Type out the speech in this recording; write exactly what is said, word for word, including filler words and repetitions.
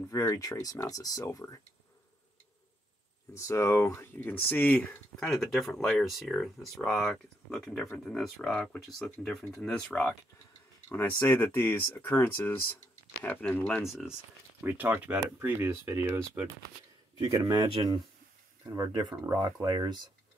Very trace amounts of silver. And so you can see kind of the different layers here. This rock is looking different than this rock, which is looking different than this rock. When I say that these occurrences happen in lenses, we talked about it in previous videos, but if you can imagine kind of our different rock layers.